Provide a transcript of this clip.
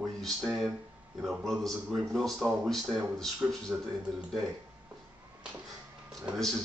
Where you stand. You know, brothers of Great Millstone, we stand with the scriptures at the end of the day. And this is